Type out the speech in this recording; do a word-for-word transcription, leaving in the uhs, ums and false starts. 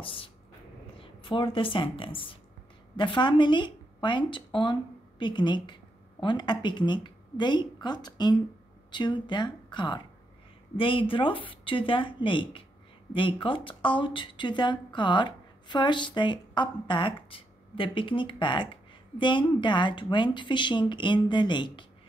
For the sentence, the family went on picnic on a picnic. They got into the car. They drove to the lake. They got out to the car. First they unpacked the picnic bag. Then Dad went fishing in the lake.